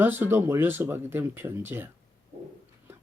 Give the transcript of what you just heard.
몰려서 받기 때문에 편재.